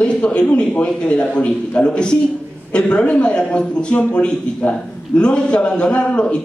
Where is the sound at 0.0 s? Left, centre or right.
Left.